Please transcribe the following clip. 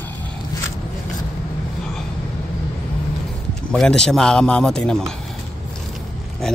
Maganda siya mga kamama, tingnan mo. Ayan.